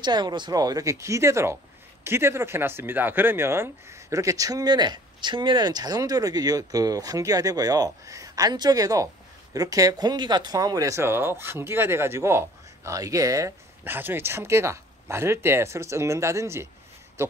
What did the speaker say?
자형으로 서로 이렇게 기대도록 해놨습니다. 그러면 이렇게 측면에는 자동적으로 환기가 되고요. 안쪽에도 이렇게 공기가 통함을 해서 환기가 돼가지고 이게 나중에 참깨가 마를 때 서로 썩는다든지 또.